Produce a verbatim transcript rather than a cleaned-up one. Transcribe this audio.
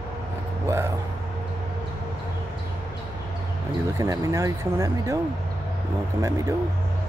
Like, wow. Are you looking at me now? You coming at me, dude? You wanna come at me, dude?